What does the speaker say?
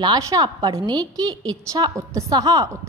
अभिलाषा पढ़ने की इच्छा, उत्साह।